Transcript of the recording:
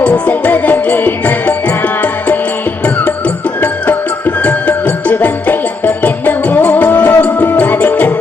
செல்வதங்கே மனதானே. இன்று வந்த இன்பம் என்னவோ அதை.